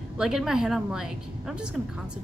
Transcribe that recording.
Like in my head, I'm like, I'm just gonna concentrate.